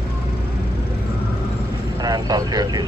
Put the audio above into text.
South 02.